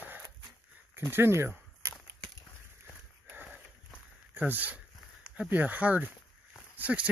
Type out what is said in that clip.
Continue. Because that'd be a hard 16.